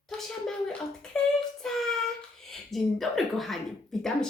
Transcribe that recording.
Tosia Mały Odkrywca! Dzień dobry, kochani. Witamy.